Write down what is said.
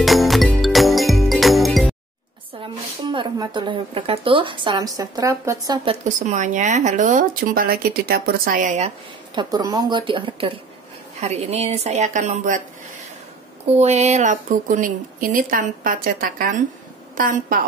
Assalamualaikum warahmatullahi wabarakatuh. Salam sejahtera buat sahabatku semuanya. Halo, jumpa lagi di dapur saya ya. Dapur Monggo di order. Hari ini saya akan membuat kue labu kuning. Ini tanpa cetakan, tanpa